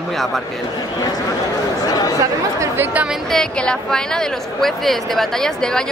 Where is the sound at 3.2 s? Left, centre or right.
Centre.